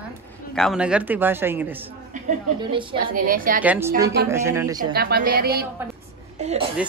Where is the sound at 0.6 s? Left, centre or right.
Centre.